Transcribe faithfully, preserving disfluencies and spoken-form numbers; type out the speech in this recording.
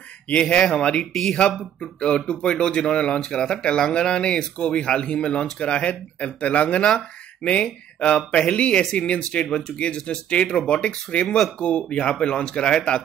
ये है हमारी T Hub two point O जिन्होंने लॉन्च करा था। तेलंगाना ने इसको भी हाल ही में लॉन्च करा है। तेलंगाना ने पहली ऐसी इंडियन स्टेट बन चुकी है जिसने state robotics framework को यहाँ पे लॉन्च करा है। ताकि।